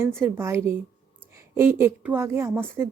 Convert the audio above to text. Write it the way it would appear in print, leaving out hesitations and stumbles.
বাইরে। এই একটু আগে আমার সাথে।